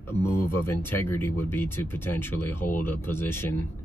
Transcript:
move of integrity would be to potentially hold a position.